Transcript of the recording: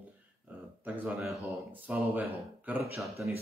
tzv. Svalového krča.